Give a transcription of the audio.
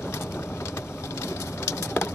(no speech)